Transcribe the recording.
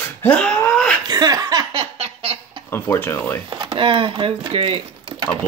Unfortunately. Ah, that was great.